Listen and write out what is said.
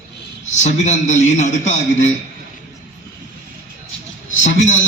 ಸಂವಿಧಾನದಲ್ಲಿ ಏನು ಅಡಕ ಆಗಿದೆ, ಸಂವಿಧಾನ.